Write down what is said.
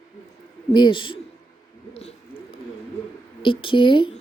1, 2.